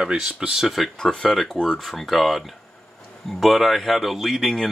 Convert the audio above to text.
Have a specific prophetic word from God, but I had a leading